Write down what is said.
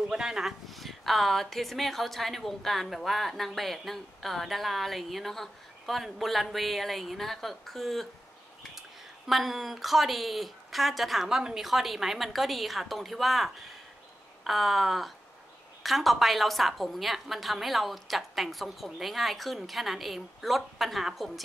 ก็ได้นะTRESemmé เขาใช้ในวงการแบบว่านางแบบนางดาราอะไรอย่างเงี้ยเนาะก็บนรันเวย์อะไรอย่างเงี้ยนะคะก็คือ มันข้อดีถ้าจะถามว่ามันมีข้อดีไหมมันก็ดีค่ะ ตรงที่ว่า ครั้งต่อไปเราสระผมเงี้ยมันทำให้เราจัดแต่งทรงผมได้ง่ายขึ้นแค่นั้นเองลดปัญหาผม